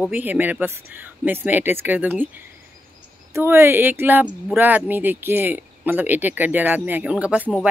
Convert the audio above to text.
वो भी है मेरे पास, मैं इसमें अटैच कर दूंगी। तो एकला बुरा आदमी देख के मतलब अटैक कर दिया रात में आके। उनका पास मोबाइल।